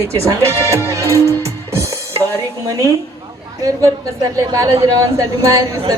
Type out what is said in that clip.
सांगायचं का? बारीक मनी बरोबर पसरले, बालाजीरावांसाठी माहेर विसरले.